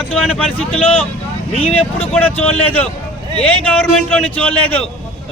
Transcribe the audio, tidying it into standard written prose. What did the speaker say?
అధ్వాన పరిస్థితుల్లో మేమెప్పుడు కూడా చూడలేదు, ఏ గవర్నమెంట్లోని చూడలేదు.